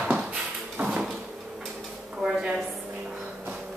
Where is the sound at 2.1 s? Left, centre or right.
Centre.